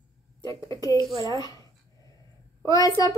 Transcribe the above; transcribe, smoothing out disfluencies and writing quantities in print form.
Ok, voilà. Ouais, ça.